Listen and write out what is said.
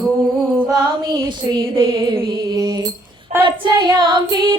ഭൂവാമി ശ്രീദേവിയെ. പച്ചയാം.